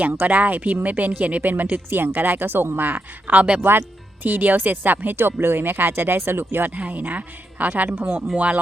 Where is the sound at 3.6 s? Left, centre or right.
Right.